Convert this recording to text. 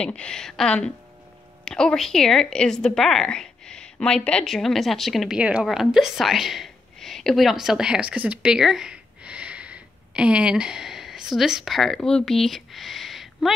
Over here is the bar. My bedroom is actually going to be out over on this side if we don't sell the house, because it's bigger. And so this part will be my